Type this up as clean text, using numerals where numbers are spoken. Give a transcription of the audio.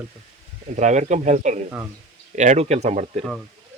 Driver come helper ನೀವು? ಹಾಂ. ಎರಡೂ ಕೆಲಸ ಮಾಡ್ತೀರಿ? ಹೌದು.